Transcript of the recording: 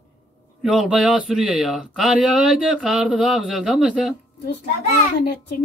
Yol bayağı sürüyor ya. Kar yağaydı, kar da daha güzeldi ama işte. Dostlar, kardan ettin.